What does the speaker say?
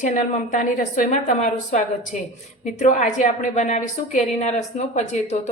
Channel મમતાની રસોઈમાં તમારું સ્વાગત છે. મિત્રો, આજે આપણે બનાવીશું કેરીના રસનો ફજેતો. તો